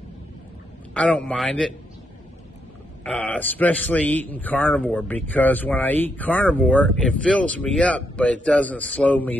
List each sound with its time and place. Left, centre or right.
0.9 s speech: centre
3.0 s speech: centre